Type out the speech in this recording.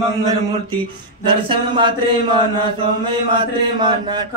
मंगलमूर्ती दर्शन मात्रे मन स्वामी मात्रे मन.